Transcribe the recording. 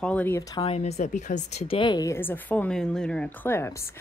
Quality of time is that because today is a full moon lunar eclipse,